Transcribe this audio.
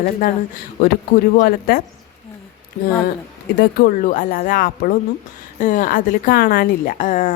എന്താണ് ഒരു കുരു പോലത്തെ ഇതൊക്കെ ഉള്ളൂ, അല്ലാതെ ആപ്പിളൊന്നും അതിൽ കാണാനില്ല.